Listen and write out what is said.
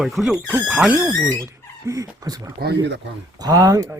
그게 그 광이요 뭐예요 어디? 그래서 봐. 광입니다, 광. 광.